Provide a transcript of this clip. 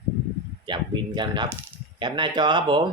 จับวินกันครับแคปหน้าจอครับผม